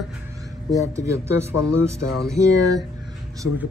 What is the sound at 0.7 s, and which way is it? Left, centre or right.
Speech, centre.